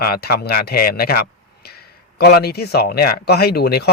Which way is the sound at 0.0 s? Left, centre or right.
Left.